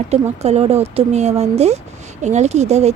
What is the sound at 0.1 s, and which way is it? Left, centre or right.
Speech, right.